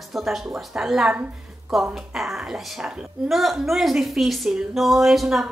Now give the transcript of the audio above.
Totes dues, tant l'Anne com la Charlotte. No és difícil, no és una